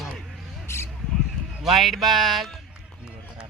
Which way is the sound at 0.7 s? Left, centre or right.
Left.